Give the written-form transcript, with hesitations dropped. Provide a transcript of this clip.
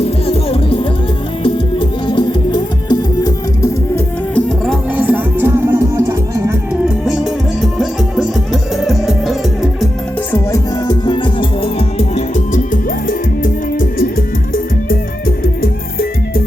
แม่เต้ารีบ รอบนี้สามชาติเราจัดให้ฮะเฮ้ยเฮ้ยเฮ้ยเฮ้ยเฮ้ยเฮ้ยเฮ้ย สวยงามข้างหน้าสวยงาม